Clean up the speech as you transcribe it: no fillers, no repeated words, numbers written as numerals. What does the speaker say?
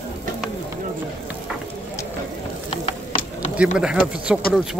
ديما نحن في السوق الأسبوع.